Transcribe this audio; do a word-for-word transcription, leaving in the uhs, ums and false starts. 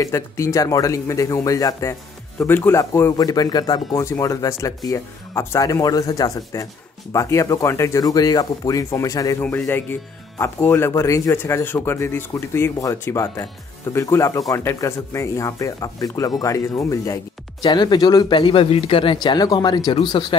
तक तीन चार मॉडल इनमें देखने को मिल जाते हैं। तो बिल्कुल आपको ऊपर डिपेंड करता है आपको कौन सी मॉडल बेस्ट लगती है, आप सारे मॉडल से जा सकते हैं। बाकी आप लोग कॉन्टैक्ट जरूर करिएगा, आपको पूरी इन्फॉर्मेशन देखने को मिल जाएगी। आपको लगभग रेंज भी अच्छा खासा शो कर देती है स्कूटी, तो ये एक बहुत अच्छी बात है। तो बिल्कुल आप लोग कॉन्टैक्ट कर सकते हैं, यहाँ पे आप बिल्कुल आपको गाड़ी देखने को मिल जाएगी। चैनल पे जो लोग पहली बार विजिट कर रहे हैं, चैनल को हमारे जरूर सब्सक्राइब।